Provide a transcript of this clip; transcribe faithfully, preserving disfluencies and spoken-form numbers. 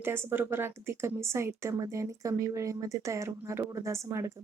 त्याचबरोबर अगदी कमी साहित्यामध्ये आणि कमी वेळेमध्ये तयार होणारं उडदाचं माडगं.